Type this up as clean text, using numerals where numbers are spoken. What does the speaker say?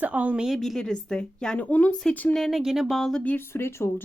Almayabiliriz de. Yani onun seçimlerine gene bağlı bir süreç olacak.